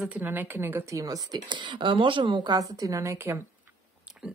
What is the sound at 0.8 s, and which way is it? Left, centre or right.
Speech, right.